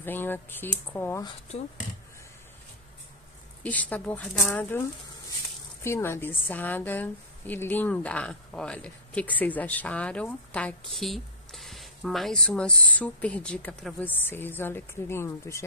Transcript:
Venho aqui, corto. Está bordado, finalizada e linda. Olha, o que que vocês acharam? Tá aqui mais uma super dica pra vocês. Olha que lindo, gente.